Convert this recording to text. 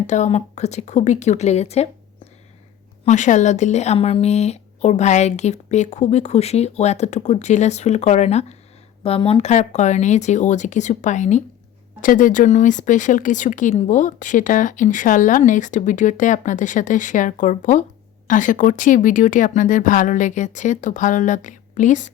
এটাও আমার কাছে খুবই কিউট লেগেছে। মাশাআল্লাহ দিলে আমার মেয়ে ওর ভাইয়ের গিফট পেয়ে খুবই খুশি। ও এতটুকু জেলাস ফিল করে না বা মন খারাপ করেনি যে ও যে কিছু পায়নি। বাচ্চাদের জন্য স্পেশাল কিছু কিনবো, সেটা ইনশাআল্লাহ নেক্সট ভিডিওতে আপনাদের সাথে শেয়ার করব। আশা করছি এই ভিডিওটি আপনাদের ভালো লেগেছে। তো ভালো লাগলে প্লিজ।